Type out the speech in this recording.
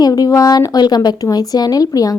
Everyone, welcome back to my channel Priyanka.